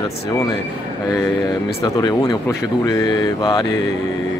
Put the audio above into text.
Amministratore unico, procedure varie.